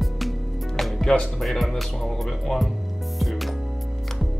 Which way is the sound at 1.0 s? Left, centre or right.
Centre.